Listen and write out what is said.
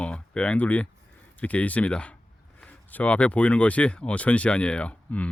뺑둘리 이렇게 있습니다. 저 앞에 보이는 것이 전시안이에요.